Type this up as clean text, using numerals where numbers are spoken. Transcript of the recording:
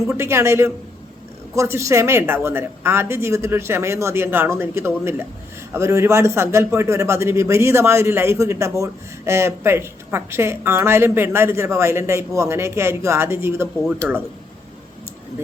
പെൺകുട്ടിക്കാണേലും കുറച്ച് ക്ഷമയുണ്ടാവും അന്നേരം. ആദ്യ ജീവിതത്തിലൊരു ക്ഷമയൊന്നും അധികം കാണുമെന്ന് എനിക്ക് തോന്നുന്നില്ല. അവർ ഒരുപാട് സങ്കല്പമായിട്ട് വരുമ്പോൾ അതിന് വിപരീതമായൊരു ലൈഫ് കിട്ടുമ്പോൾ പക്ഷേ ആണായാലും പെണ്ണായാലും ചിലപ്പോൾ വയലന്റായി പോകും. അങ്ങനെയൊക്കെ ആയിരിക്കും ആദ്യ ജീവിതം പോയിട്ടുള്ളത്.